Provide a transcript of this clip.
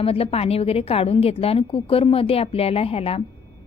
त्यामधलं पाणी वगैरे काढून घेतलं आणि कुकरमध्ये आपल्याला ह्याला.